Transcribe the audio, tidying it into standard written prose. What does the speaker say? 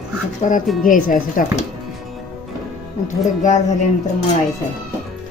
आता परातीत घ्यायचं आहे असं टाकून आणि थोडं गार झाल्यानंतर मळायचं आहे.